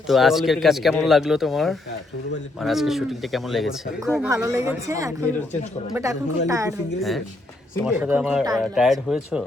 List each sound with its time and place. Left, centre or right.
0.1 s a woman's voice: centre